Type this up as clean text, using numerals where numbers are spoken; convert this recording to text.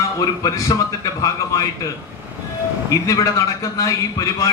ഒരു പരിശ്രമത്തിന്റെ ഭാഗമായിട്ട് ഇന്നിവിടെ നടക്കുന്ന ഈ പരിപാടി.